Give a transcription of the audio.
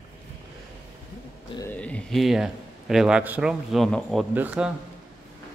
Here relax room, зона отдыха.